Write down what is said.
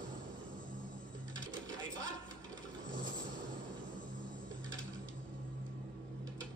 ኣይፋል።